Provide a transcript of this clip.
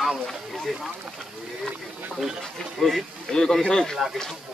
អេកុំស៊ឺ។